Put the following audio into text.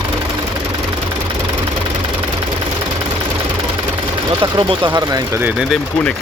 Ну так робота гарненька, диви, не димку, не.